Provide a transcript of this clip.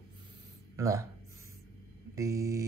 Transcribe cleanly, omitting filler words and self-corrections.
Nah, di